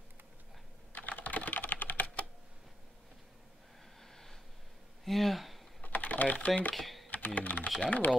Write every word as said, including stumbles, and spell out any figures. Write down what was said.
Yeah, I think in general.